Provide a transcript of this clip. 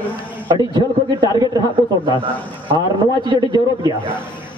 अड़ी झल को टारगेट रहा को सोडदा और नोवा चीज अड़ी जरूरत गया।